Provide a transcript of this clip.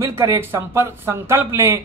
मिलकर एक संकल्प लें।